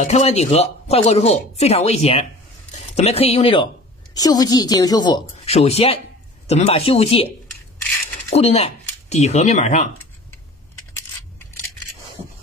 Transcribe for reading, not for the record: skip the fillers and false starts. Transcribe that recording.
开关底盒坏过之后非常危险，咱们可以用这种修复器进行修复。首先，咱们把修复器固定在底盒面板上。